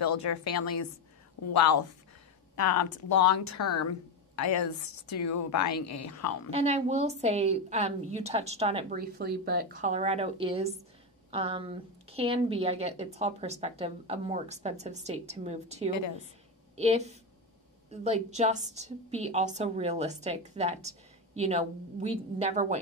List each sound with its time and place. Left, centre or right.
0.2 s a woman's voice: left
5.2 s a woman's voice: left
6.5 s a woman's voice: centre